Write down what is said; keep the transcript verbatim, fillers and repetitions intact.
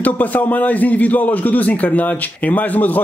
Então passar uma análise individual aos jogadores encarnados em mais uma derrota.